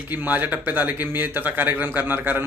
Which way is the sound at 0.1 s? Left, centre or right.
Right.